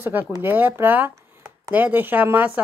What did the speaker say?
Com a colher pra, né, deixar a massa.